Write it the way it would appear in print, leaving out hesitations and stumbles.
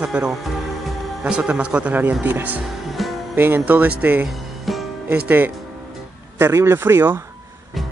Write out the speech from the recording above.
Pero las otras mascotas le harían tiras. Ven, en todo este terrible frío.